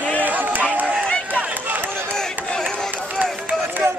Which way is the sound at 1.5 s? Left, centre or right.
Right.